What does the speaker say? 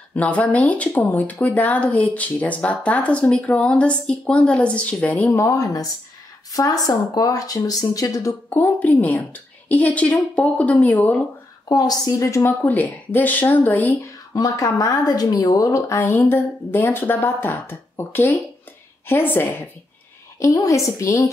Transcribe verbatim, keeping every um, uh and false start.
Novamente, com muito cuidado, retire as batatas do micro-ondas e quando elas estiverem mornas, faça um corte no sentido do comprimento e retire um pouco do miolo com auxílio de uma colher, deixando aí uma camada de miolo ainda dentro da batata, ok? Reserve. Em um recipiente,